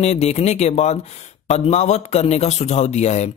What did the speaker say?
ने देखने के बाद पद्मावत करने का सुझाव दिया है।